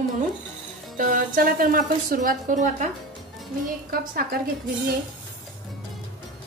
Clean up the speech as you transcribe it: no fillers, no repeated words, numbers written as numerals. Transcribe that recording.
म्हणून. तर चला तर मग आपण सुरुवात करू. आता मी 1 कप साखर घेतलेली आहे.